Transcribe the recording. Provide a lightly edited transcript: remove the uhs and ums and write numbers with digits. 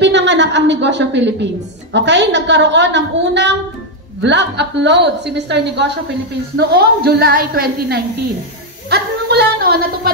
Pinanganak ang Negosyo Philippines. Okay? Nagkaroon ng unang vlog upload si Mr. Negosyo Philippines noong July 2019. At mula noon, natupad